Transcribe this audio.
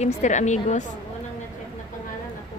Mr. Amigos. Unang na-check na pangalan ako.